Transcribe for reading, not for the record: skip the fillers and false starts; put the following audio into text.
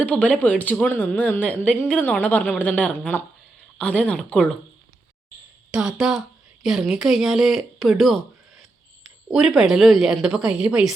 ഇതിപ്പോൾ ഇബലെ പേടിച്ചുകൊണ്ട് നിന്ന് നിന്ന് എന്തെങ്കിലും നുണ പറഞ്ഞു ഇവിടെ നിന്ന് ഇറങ്ങണം, അതേ നടക്കുള്ളൂ. താത്ത ഇറങ്ങിക്കഴിഞ്ഞാൽ പെടുവോ? ഒരു പെടലും ഇല്ല. എന്തപ്പോൾ കയ്യിൽ പൈസ.